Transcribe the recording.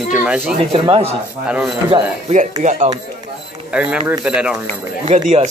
Mr. Maji? Mr. Maji. I don't remember that. We got I remember it, but I don't remember it. We got the